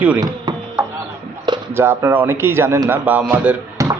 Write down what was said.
Curing, যা আপনারা অনেকেই জানেন না বা আমাদের।